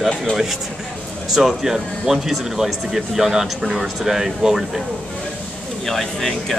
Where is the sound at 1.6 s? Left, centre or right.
Centre.